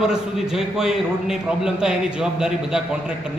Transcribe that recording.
વર્ષ સુધી જે કોઈ રોડની પ્રોબ્લેમ થાય એની જવાબદારી બધા કોન્ટ્રાક્ટરની.